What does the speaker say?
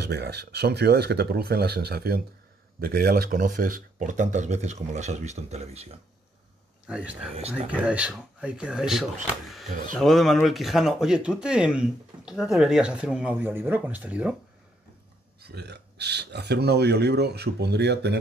Vegas. Son ciudades que te producen la sensación de que ya las conoces por tantas veces como las has visto en televisión. Ahí está, ahí queda eso, ahí queda eso. La voz de Manuel Quijano. Oye, ¿tú te atreverías a hacer un audiolibro con este libro? Hacer un audiolibro supondría tener